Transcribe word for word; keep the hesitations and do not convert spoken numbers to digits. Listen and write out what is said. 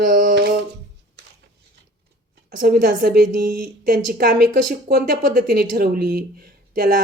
संविधान सभेने त्यांची कामे कशी, कोणत्या पद्धतीने ठरवली त्याला.